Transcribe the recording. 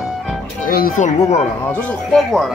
做卤包了啊，这是火锅了。